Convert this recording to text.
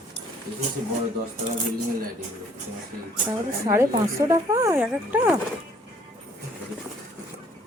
এসে বড় 10 তলা বিল্ডিং এর লাইট এগুলো। তাহলে 550 টাকা এক একটা।